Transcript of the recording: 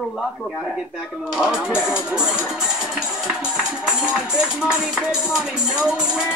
I gotta get back in the line. Okay. Come on, big money, big money. No way.